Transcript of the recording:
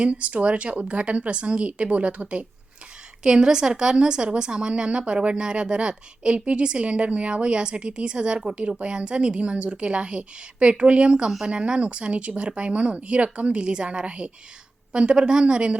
स्टोअरच्या उद्घाटनप्रसंगी ते बोलत होते. केंद्र सरकारनं सर्वसामान्यांना परवडणाऱ्या दरात एलपीजी सिलेंडर मिळावं यासाठी 30,000 कोटी रुपयांचा निधी मंजूर केला आहे. पेट्रोलियम कंपन्यांना नुकसानीची भरपाई म्हणून ही रक्कम दिली जाणार आहे. पंतप्रधान नरेंद्र.